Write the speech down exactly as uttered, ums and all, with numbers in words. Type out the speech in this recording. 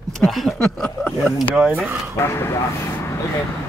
You guys enjoying it? Okay.